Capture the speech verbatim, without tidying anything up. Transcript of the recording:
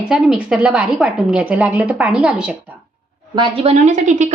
आणि मिक्सरला बारीक वाटून घ्यायचं. लागलं तर पाणी घालू शकता. भाजी बनवण्यासाठी इथे.